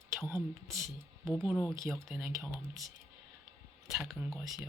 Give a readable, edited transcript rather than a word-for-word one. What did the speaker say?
경험치, 몸으로 기억되는 경험치, 작은 것이.